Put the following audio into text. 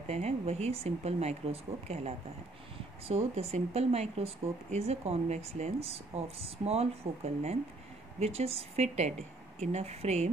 हैं, वही simple microscope कहलाता है। So the simple microscope is a convex lens of small focal length which is fitted in a frame.